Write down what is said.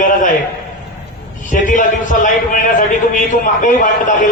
गरज आहे. शेतीला दिवसा लाईट मिळण्यासाठी तुम्ही इथून मागेही भांडत आलेला.